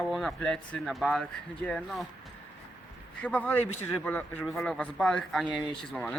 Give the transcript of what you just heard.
Na plecy, na bark, gdzie no chyba wolelibyście, żeby wolał was bark, a nie mieliście złamane.